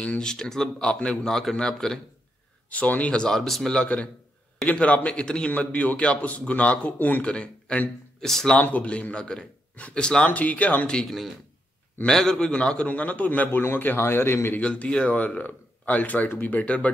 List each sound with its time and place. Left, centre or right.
0.2 s speech: centre
2.7 s a man's voice: left
3.1 s speech: centre
3.8 s a man's voice: left
7.3 s speech: centre
8.5 s a man's voice: left
10.3 s speech: left
11.1 s a man's voice: centre
12.1 s a man's voice: centre; by 14.6 s left
14.6 s a man's voice: left
15.1 s speech: left
16.6 s a man's voice: left